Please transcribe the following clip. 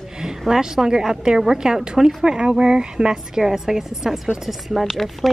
Lash Longer Out There Workout 24-hour mascara. So I guess it's not supposed to smudge or flake.